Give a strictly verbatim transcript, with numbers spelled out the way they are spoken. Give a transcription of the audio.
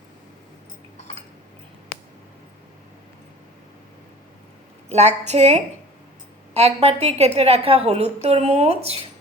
লাগছে এক বাটি কেটে রাখা হলুদ তরমুজ।